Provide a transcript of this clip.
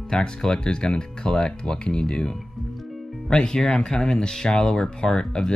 Tax collector's gonna collect, what can you do? Right here, I'm kind of in the shallower part of